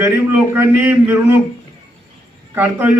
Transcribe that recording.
गरीब लोकांनी मिरवणूक काढता.